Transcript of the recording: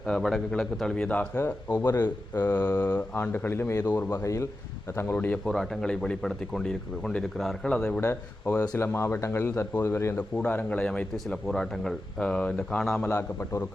வடக்கு கிழக்கு தழுவியதாக ஒவ்வொரு ஆண்டுகளிலும் ஏதோ ஒரு வகையில் தங்களுடைய போராட்டங்களை வெளிப்படுத்தி கொண்டிருக்கிறார்கள். அதை விட சில மாவட்டங்களில் தற்போது வரை இந்த கூடாரங்களை அமைத்து சில போராட்டங்கள், இந்த காணாமலாக்கப்பட்டோருக்கு.